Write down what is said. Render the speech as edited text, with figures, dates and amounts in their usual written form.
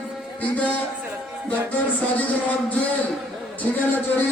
পিতা ডক্টর সাজিদুল হক জুয়েল, ঠিকানা।